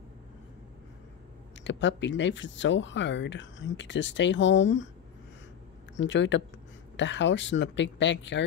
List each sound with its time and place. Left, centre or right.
1.6 s speech: left
5.9 s speech: left